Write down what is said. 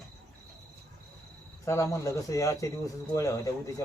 चला म्हणलं कसं आहे, आजच्या दिवसच गोळ्या होत्या, उद्याच्या.